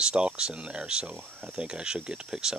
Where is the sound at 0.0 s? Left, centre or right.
Right.